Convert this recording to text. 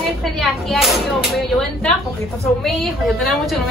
Este de aquí, ay Dios mío, yo voy a entrar porque estos son mis hijos. Yo tenía mucho que no.